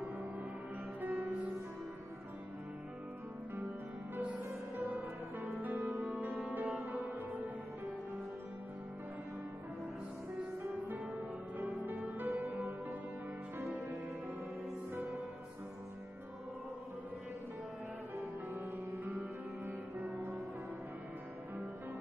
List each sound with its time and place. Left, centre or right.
1.0 s music: right
4.2 s music: right
10.9 s music: right
13.7 s music: right
19.0 s music: right